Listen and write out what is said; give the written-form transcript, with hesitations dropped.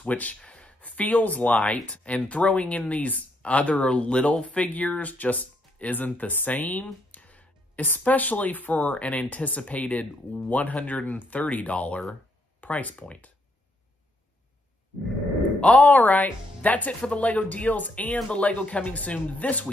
which feels light, and throwing in these other little figures just isn't the same, especially for an anticipated $130 price point. All right, that's it for the LEGO deals and the LEGO coming soon this week.